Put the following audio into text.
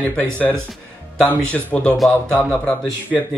Pacers. Tam mi się spodobał, tam naprawdę świetnie.